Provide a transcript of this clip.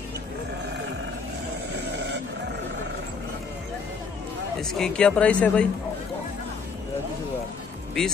इसकी क्या प्राइस है भाई? 20।